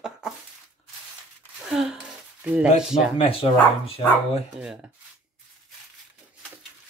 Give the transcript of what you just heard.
Let's not mess around, shall we? Yeah.